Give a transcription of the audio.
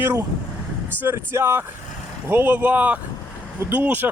В серцях, в головах, в душах.